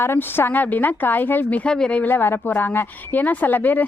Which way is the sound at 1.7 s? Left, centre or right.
Centre.